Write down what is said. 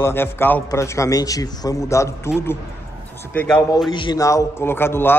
Né? O carro praticamente foi mudado tudo. Se você pegar uma original, colocar do lado,